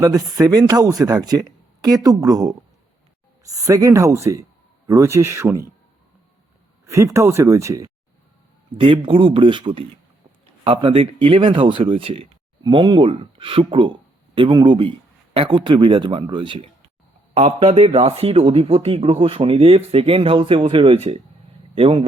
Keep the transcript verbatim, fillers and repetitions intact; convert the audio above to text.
আপনাদের সেভেন্থ হাউসে থাকছে কেতু গ্রহ, সেকেন্ড হাউসে রয়েছে শনি, ফিফথ হাউসে রয়েছে দেবগুরু বৃহস্পতি, আপনাদের ইলেভেন্থ হাউসে রয়েছে মঙ্গল, শুক্র এবং রবি একত্রে বিরাজমান রয়েছে। আপনাদের রাশির অধিপতি গ্রহ শনিদেব সেকেন্ড হাউসে বসে রয়েছে এবং।